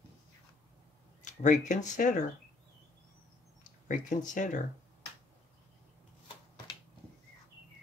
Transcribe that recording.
Reconsider. Reconsider.